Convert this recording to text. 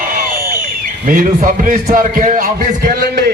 మీరు sub registrar ఆఫీస్కి వెళ్ళండి.